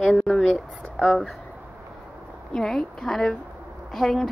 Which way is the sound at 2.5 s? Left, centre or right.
Centre.